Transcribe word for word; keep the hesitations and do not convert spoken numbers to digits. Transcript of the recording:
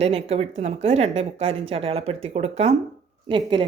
Neck width നമുക്ക് രണ്ടേ മുക്കാൽ ഇഞ്ച് അടയാളപ്പെടുത്തി കൊടുക്കാം. നെക്കിൽ.